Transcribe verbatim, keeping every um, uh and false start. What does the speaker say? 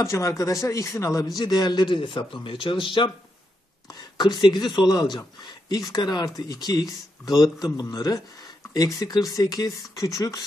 Yapacağım arkadaşlar? X'in alabileceği değerleri hesaplamaya çalışacağım. kırk sekizi sola alacağım. X kare artı iki x, dağıttım bunları. Eksi kırk sekiz küçük.